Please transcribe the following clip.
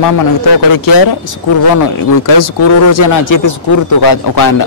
Mama naki togokora ekiagera esukuru bono goika esukuru oroche nachiete esukuru toka okaenda.